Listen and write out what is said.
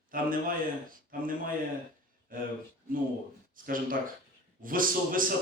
Там немає, ну, скажімо так, висоти.